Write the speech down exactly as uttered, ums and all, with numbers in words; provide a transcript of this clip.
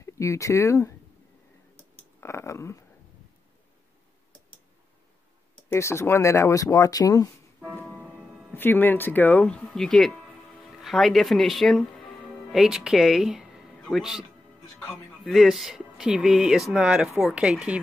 U two. Um, this is one that I was watching a few minutes ago. You get high definition H K, which this T V is not a four K T V.